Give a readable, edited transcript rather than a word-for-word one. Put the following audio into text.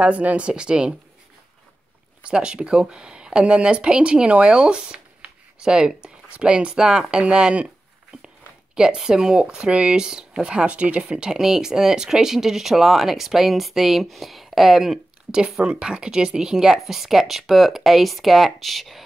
2016. So that should be cool. And then there's painting in oils. So explains that, and then get some walkthroughs of how to do different techniques. And then it's creating digital art and explains the different packages that you can get for Sketchbook, ASketch,